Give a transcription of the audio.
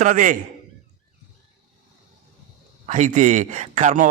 అయితే కర్మ.